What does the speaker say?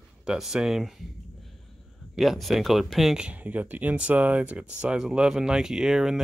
That same, yeah, same color pink. You got the insides. You got the size 11 Nike Air in